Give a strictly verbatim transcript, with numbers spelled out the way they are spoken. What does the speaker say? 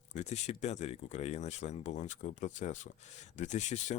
дві тисячі п'ятий рік. Україна член Болонського процесу. дві тисячі сьомий.